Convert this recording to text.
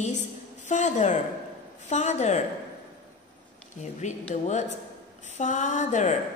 Is father, father. You read the words father.